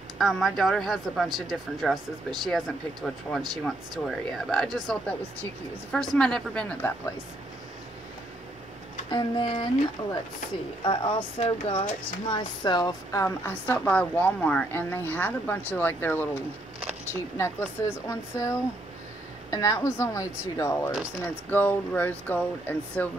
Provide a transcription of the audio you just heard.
My daughter has a bunch of different dresses, but she hasn't picked which one she wants to wear yet. But I just thought that was too cute. It was the first time I'd ever been at that place. And then, let's see, I also got myself, I stopped by Walmart, and they had a bunch of, like, their little cheap necklaces on sale. And that was only $2. And it's gold, rose gold, and silver.